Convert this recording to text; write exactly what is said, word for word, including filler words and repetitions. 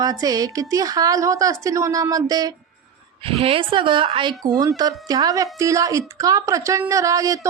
किती हाल होत असतील उन्हामध्ये. हे सगळं ऐकून तर त्या व्यक्तीला इतका प्रचंड राग येतो.